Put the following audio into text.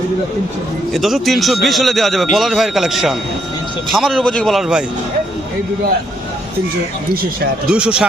এই দর্শক 320 হলে দেওয়া যাবে। পলাশ ভাইয়ের কালেকশন, খামারের উপযোগী পলাশ ভাই। এই দুটো 300, 260। 260।